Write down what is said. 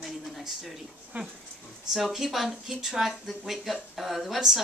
Many in the next 30. So keep track. The website.